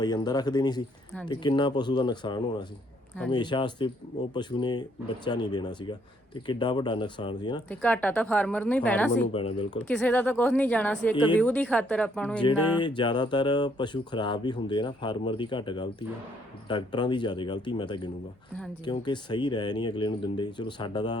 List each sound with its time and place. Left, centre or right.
0.0 s speech: centre
7.7 s a woman's voice: centre
9.1 s speech: left
9.9 s a woman's voice: centre
12.5 s speech: centre
12.8 s speech: centre